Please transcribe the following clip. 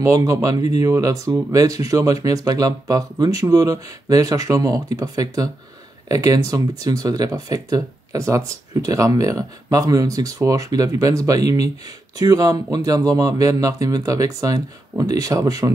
Morgen kommt mal ein Video dazu, welchen Stürmer ich mir jetzt bei Gladbach wünschen würde, welcher Stürmer auch die perfekte Ergänzung bzw. der perfekte Ersatz für Thuram wäre. Machen wir uns nichts vor, Spieler wie Bensebaini, Thuram und Jan Sommer werden nach dem Winter weg sein und ich habe schon